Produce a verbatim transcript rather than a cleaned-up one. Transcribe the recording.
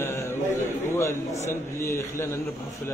هو السند اللي خلانا نربحوا في.